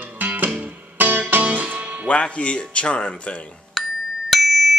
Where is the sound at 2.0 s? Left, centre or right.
Left.